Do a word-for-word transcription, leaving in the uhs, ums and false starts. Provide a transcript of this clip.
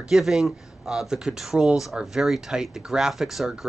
Forgiving. Uh, the controls are very tight. The graphics are great.